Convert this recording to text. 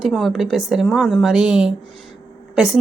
மாவு எப்படி பிசையுமோ அந்த மாதிரி.